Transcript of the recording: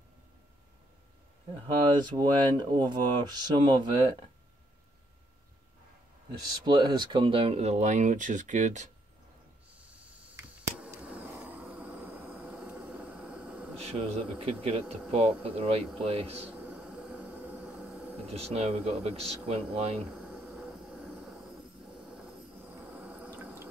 It has went over some of it. The split has come down to the line, which is good. It shows that we could get it to pop at the right place. But just now we've got a big squint line.